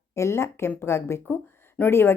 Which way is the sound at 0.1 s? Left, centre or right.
Left.